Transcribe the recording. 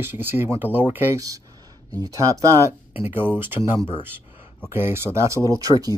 You can see it went to lowercase, and you tap that and it goes to numbers. Okay, so that's a little tricky.